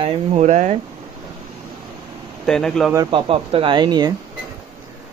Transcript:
Time हो रहा है 10 o'clock और पापा अब तक आए नहीं है।